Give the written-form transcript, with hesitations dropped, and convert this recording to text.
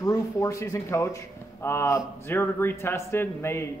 True four-season coach, 0 degree tested, and they